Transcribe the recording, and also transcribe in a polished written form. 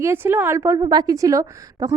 গিয়েছিল, অল্প অল্প বাকি ছিল। তখন।